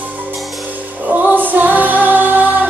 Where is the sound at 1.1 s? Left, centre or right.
Right.